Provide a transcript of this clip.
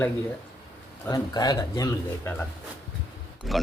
લાગી છે. હવે કાયા કા જમી લે પહેલા.